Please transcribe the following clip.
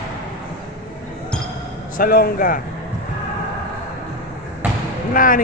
Salonga. Nani.